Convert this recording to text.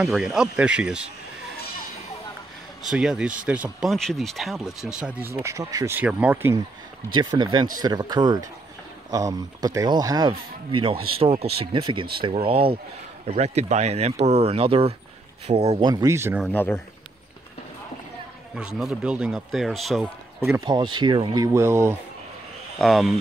Her again. Oh, there she is. So yeah, there's a bunch of these tablets inside these little structures here marking different events that have occurred. But they all have, you know, historical significance. They were all erected by an emperor or another for one reason or another. There's another building up there, so we're going to pause here and we will